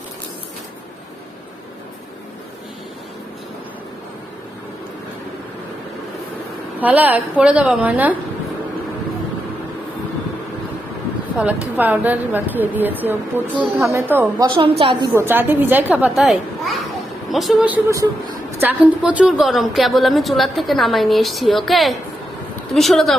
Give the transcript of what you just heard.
ফালাক পড়ে যাবা ময়না। ফালাককে পাউডার মাখিয়ে দিয়েছে, ও প্রচুর ঘামে তো। বসো, আমি চা দিব, চা দিয়ে ভিজাই খাবা তাই। বসো বসো বসো। চা কিন্তু প্রচুর গরম, কেবল আমি চুলার থেকে নামাই নিয়ে এসেছি। ওকে, তুমি সরে যাও।